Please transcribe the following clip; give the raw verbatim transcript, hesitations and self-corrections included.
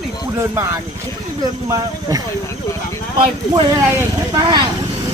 นี่กูเดินมานี่กูไม่ได้เดินมา ต่อยมวยอะไรเนี่ยป้า